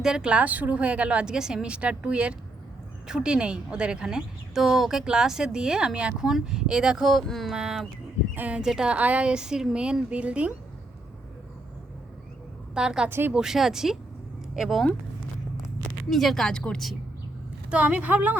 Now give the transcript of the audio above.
ওদের ক্লাস শুরু হয়ে গেল আজকে, সেমিস্টার 2 এর ছুটি নেই ওদের এখানে। তো ওকে ক্লাসে দিয়ে আমি এখন এই দেখো যেটা আইআইএসসির মেন বিল্ডিং, তার কাছেই বসে আছি এবং নিজের কাজ করছি। তো আমি ভাবলাম।